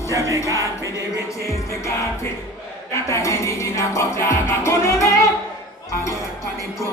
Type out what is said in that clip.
Yeah, me gone for the riches, me gone for that a henny in a cup, dog. I gonna know. Alert on the pro.